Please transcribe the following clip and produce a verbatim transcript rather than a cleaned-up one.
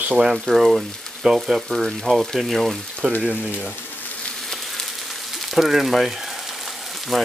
Cilantro and bell pepper and jalapeno and put it in the uh, put it in my my.